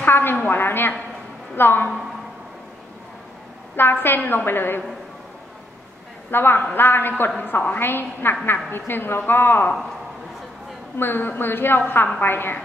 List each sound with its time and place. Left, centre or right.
0.0 s a sound: left
1.6 s a woman's voice: left
3.7 s a woman's voice: left
6.3 s a woman's voice: left
11.0 s a woman's voice: left